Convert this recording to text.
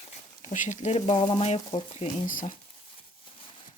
Poşetleri bağlamaya korkuyor insan.